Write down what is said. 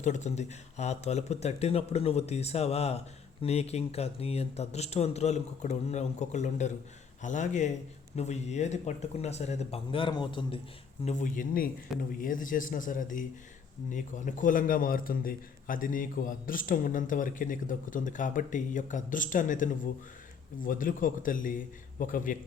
తడుతుంది. ఆ తలుపు తట్టినప్పుడు నువ్వు తీసావా, నీకు ఇంకా నీ అంత అదృష్టవంతురాలు ఇంకొకళ్ళు ఉండరు. అలాగే నువ్వు ఏది పట్టుకున్నా సరే అది బంగారం అవుతుంది. నువ్వు ఏది చేసినా సరే అది నీకు అనుకూలంగా మారుతుంది. అది నీకు అదృష్టం ఉన్నంత వరకే నీకు దక్కుతుంది. కాబట్టి ఈ యొక్క అదృష్టాన్ని అయితే నువ్వు వదులుకోకు తల్లి. ఒక వ్యక్తి.